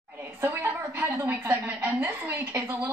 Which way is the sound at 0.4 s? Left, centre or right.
Right.